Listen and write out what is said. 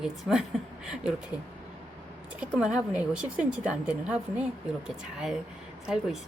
모르겠지만 이렇게 쬐끄만 화분에, 이거 10cm도 안 되는 화분에 이렇게 잘 살고 있습니다.